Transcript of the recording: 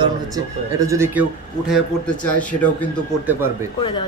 কারণ হচ্ছে এটা যদি কেউ উঠায় পড়তে চায় সেটাও কিন্তু পড়তে পারবে। করে দেওয়া।